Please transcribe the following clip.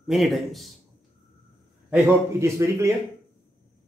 Many times. I hope it is very clear.